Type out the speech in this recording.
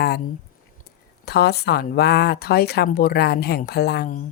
ณ ทอดสอนว่าถ้อยคำโบราณแห่งพลัง